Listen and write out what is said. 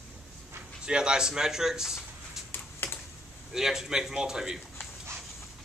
So you have the isometrics, and then you have to make the multi-view.